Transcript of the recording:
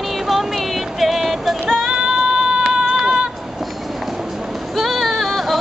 を見てたの。